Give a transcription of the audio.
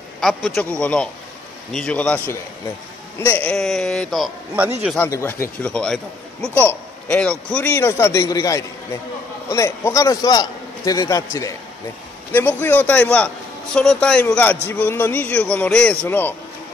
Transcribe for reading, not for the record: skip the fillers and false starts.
アップ直後の25ダッシュでね。で、まあ、23.5やねんけど、向こう、クリーの人はでんぐり返りね。ほんで、他の人は手でタッチでね。で、目標タイムは、そのタイムが自分の25のレースの